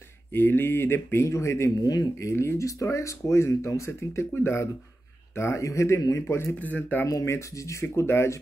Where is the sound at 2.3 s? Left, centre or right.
Left.